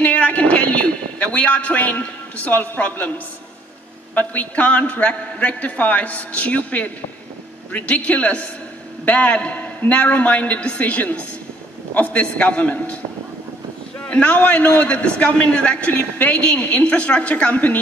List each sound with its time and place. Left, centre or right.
0.0 s a man's voice: centre
14.0 s a man's voice: centre